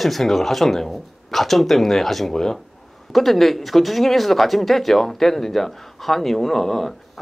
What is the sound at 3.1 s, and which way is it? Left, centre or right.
Speech, centre.